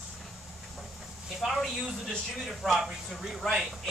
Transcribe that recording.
If I were to use the distributive property to rewrite